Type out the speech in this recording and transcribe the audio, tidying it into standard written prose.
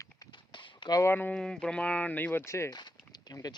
ફૂંકાવાનું પ્રમાણ નહીવત છે, કેમ કે.